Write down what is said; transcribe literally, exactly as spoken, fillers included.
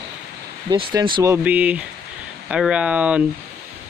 Distance will be around.